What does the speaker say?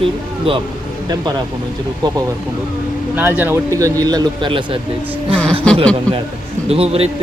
ಚೂರು ಉಂದು ಆಪುಂಡು, ಟೆಂಪರ್ ಆಪುಂಡು, ಒಂಚೂರು ಕೋಪ ಬರ್ಪುಂಡು. ನಾಲ್ ಜನ ಒಟ್ಟಿಗೆ ಒಂಜಿ ಇಲ್ಲ ಉಪ್ಪೆರ್ಲ ಸಾಧ್ಯ ಇಜ್ಜಿ. ಬಂಗಾತ ದುಂಬು ಪೂರ ಇತ್ತು.